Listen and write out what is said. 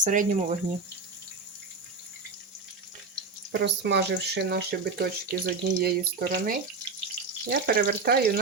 Середньому вогні. Просмаживши наші биточки з однієї сторони, я перевертаю.